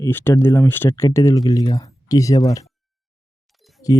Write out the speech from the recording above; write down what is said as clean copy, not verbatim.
Start দিলাম, start কেটে দিল কি লিগা? কিসে আবার কি?